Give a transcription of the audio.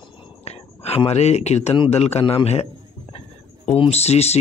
हमारे कीर्तन दल का नाम है ओम श्री श्री।